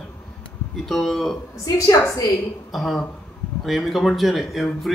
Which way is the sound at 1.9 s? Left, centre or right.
Left.